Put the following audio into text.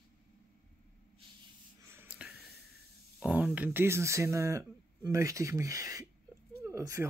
Und in diesem Sinne möchte ich mich für